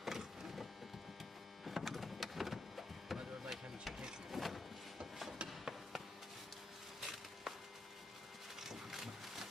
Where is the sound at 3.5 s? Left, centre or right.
Centre.